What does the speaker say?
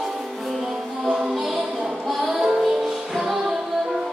그런 날엔 너와 함께 걸어볼까.